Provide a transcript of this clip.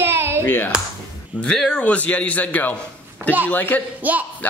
Yeah. There was Yeti Said Go. Did you like it? Yes.